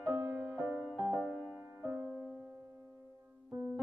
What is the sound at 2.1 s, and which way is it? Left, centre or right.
Music, centre.